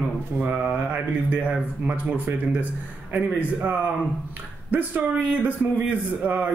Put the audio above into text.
know. I believe they have much more faith in this. Anyways, this movie is,